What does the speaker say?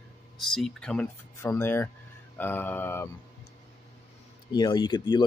Seep coming from there. You know, you look.